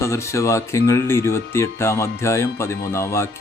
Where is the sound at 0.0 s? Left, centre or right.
Centre.